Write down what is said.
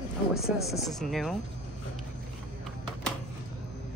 Oh, what's this? This is new.